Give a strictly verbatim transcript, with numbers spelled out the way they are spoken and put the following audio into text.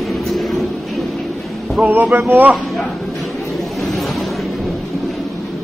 Go a little bit more. Yeah.